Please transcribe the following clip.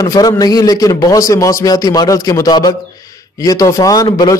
Confirm नहीं, लेकिन बहुत से मौसमियाती मॉडल्स के मुताबिक ये तूफ़ान।